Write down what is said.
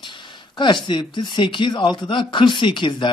Kaç yaptı? 8, 6'da 48'ler.